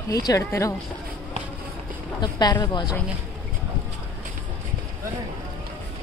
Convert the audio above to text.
यही चढ़ते रहो तब पैर में पहुंचेंगे।